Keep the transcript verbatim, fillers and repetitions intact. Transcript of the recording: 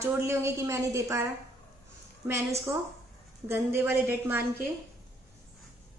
जोड़ लिए होंगे कि मैं नहीं दे पा रहा। मैंने उसको गंदे वाले डेट मान के।